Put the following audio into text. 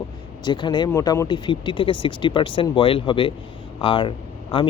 যেখানে মোটামুটি 50 থেকে 60% বয়েল হবে। আর আমি